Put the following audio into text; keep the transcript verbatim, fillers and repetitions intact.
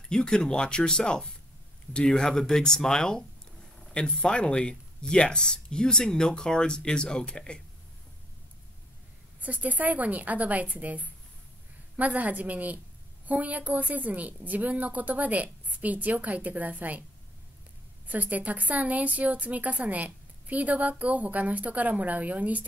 You can watch yourself. Do you have a big smile? And finally, yes, using note cards is okay. そして、最後にアドバイスです。まずはじめに、翻訳をせずに自分の言葉でスピーチを書いてください。そして、たくさん練習を積み重ね、フィードバックを他の人からもらうようにして。